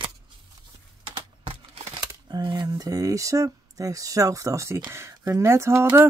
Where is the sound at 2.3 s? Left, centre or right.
Right.